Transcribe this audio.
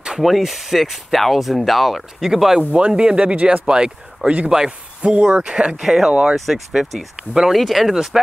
$26,000. You could buy one BMW GS bike, or you could buy four KLR 650s. But on each end of the